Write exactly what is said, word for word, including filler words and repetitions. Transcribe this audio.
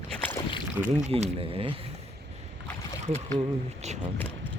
이런 게 있네. 허허, 참.